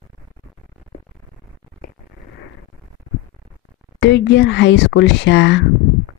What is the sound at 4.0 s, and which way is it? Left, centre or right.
Speech, left.